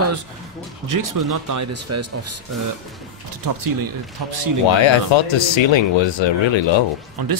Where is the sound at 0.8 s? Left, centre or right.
Right.